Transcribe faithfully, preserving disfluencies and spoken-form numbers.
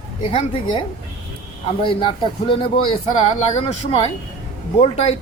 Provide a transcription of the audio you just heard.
এখান থেকে আমরা এই নাটটা খুলে নেব। এছাড়া লাগানোর সময় বোল্টটা।